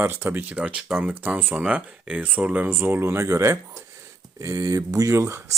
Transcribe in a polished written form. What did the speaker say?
Tabii ki de açıklandıktan sonra soruların zorluğuna göre bu yıl.